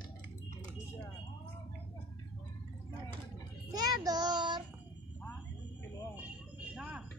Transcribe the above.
Theodor.